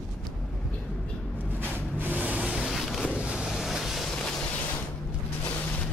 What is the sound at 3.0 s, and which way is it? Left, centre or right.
Vehicle, right.